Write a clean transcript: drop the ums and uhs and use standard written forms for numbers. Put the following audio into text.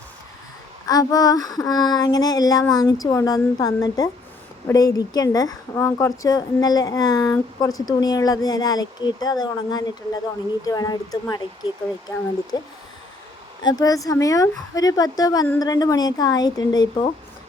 അപ്പോൾ അങ്ങനെ എല്ലാം വാങ്ങിച്ചു കൊണ്ടുവന്ന് തന്നിട്ട് ഇവിടെ ഇരിക്കുന്നുണ്ട്. കുറച്ച് ഇന്നലെ കുറച്ച് തുണിയുള്ളത് ഞാൻ അലക്കിയിട്ട് അത് ഉണങ്ങാനിട്ടുണ്ട്. അത് ഉണങ്ങിയിട്ട് വേണം എടുത്ത് മടക്കിയൊക്കെ വെക്കാൻ വേണ്ടിയിട്ട്. അപ്പോൾ സമയം ഒരു 10-12 മണിയൊക്കെ ആയിട്ടുണ്ട് ഇപ്പോൾ.